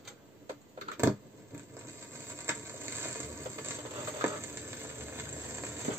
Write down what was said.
(no speech)